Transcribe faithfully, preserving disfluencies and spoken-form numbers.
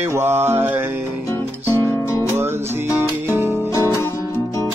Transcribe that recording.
Wise was he.